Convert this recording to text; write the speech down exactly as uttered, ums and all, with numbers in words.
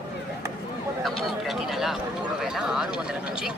డబ్బు ప్రతి నెల మూడు వేల ఆరు వందల నుంచి.